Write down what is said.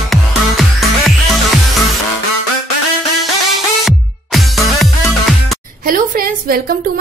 Hello friends, welcome to